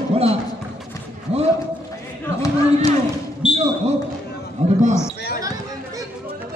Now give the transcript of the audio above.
Wala. Oh. Nakuha ni Bio. Bio. Oh. Out of bounds.